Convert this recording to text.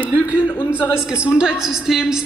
Lücken unseres Gesundheitssystems.